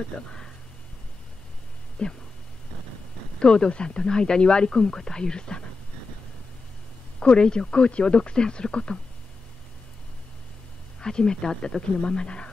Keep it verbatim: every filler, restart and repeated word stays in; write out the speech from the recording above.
と。でも東堂さんとの間に割り込むことは許さない。これ以上コーチを独占することも。初めて会った時のままなら。